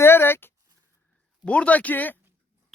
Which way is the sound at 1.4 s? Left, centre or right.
Centre.